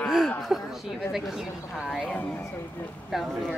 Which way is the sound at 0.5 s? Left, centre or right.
Centre.